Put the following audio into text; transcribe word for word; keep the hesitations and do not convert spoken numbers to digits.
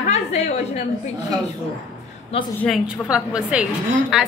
Arrasei hoje, né, no petisco. Arrasou. Nossa, gente, vou falar com vocês.